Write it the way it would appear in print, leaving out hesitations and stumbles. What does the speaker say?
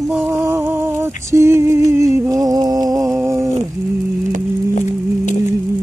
待ち針。